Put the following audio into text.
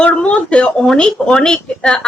মধ্যে অনেক অনেক।